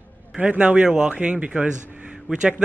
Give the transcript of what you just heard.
Right now we are walking because we checked